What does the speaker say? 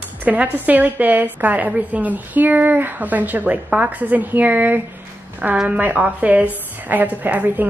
It's gonna have to stay like this. Got everything in here, a bunch of like boxes in here. My office, I have to put everything